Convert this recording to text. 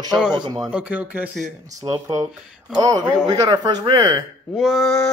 Shell Pokemon. Okay, I see it. Slowpoke. Oh, we got our first rare. What?